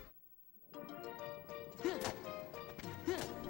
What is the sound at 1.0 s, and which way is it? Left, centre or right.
Music, centre.